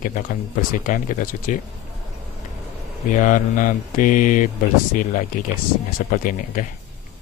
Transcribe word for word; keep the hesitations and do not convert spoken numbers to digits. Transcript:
Kita akan bersihkan, kita cuci biar nanti bersih lagi guys, nggak seperti ini, oke.